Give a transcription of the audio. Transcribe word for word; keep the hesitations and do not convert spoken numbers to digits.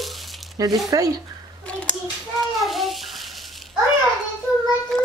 Il y a des feuilles? Il y a des feuilles avec... Oh, il y a des tomates.